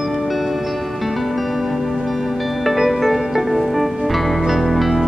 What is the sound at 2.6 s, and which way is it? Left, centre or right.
Music, centre.